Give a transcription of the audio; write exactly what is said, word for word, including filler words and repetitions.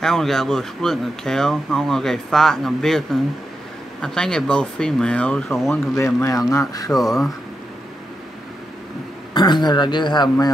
That one got a little split in the tail. I don't know if they fighting or bickering. I think they're both females, or one could be a male, I'm not sure. Because I do have male.